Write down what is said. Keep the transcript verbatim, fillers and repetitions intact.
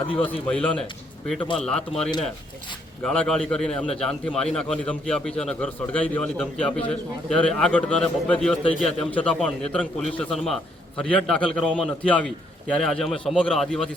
આદિવાસી મહિલાને પેટમાં લાત મારીને, ગાળાગાળી કરીને એમને જાનથી મારી નાખવાની ધમકી આપી છે અને ઘર સળગાવી દેવાની ધમકી આપી છે. ત્યારે આ ઘટનાને બબ્બે દિવસ થઈ ગયા, તેમ છતાં પણ નેત્રંગ પોલીસ સ્ટેશનમાં ફરિયાદ દાખલ કરવામાં નથી આવી. ત્યારે આજે અમે સમગ્ર આદિવાસી